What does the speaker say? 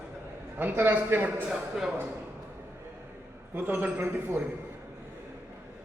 ಅಂತಾರಾಷ್ಟ್ರೀಯ ಮಟ್ಟದಲ್ಲಿ ಅಪ್ರೂವ್ 2024ಗೆ.